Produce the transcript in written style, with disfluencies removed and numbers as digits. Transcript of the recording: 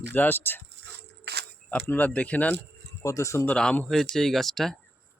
Just আপনারা দেখে নেন কত সুন্দর আম হয়েছে এই গাছটা।